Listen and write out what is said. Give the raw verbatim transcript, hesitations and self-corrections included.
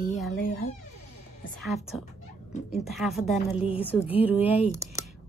Yaa leeyahay asxaabta, inta xaafadana liiga soo giirooyaay.